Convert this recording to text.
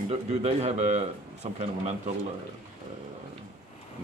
Do they have some kind of a mental?